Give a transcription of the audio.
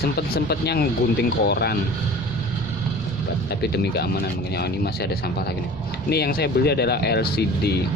Sempet-sempetnya ngegunting koran, tapi demi keamanan mungkin ya. Ini masih ada sampah lagi nih. Ini yang saya beli adalah LCD.